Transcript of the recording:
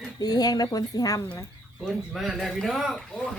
ดีแฮงแล้วพ้นสิห้ำเลย คนสิมาแล้วพี่น้องโอ้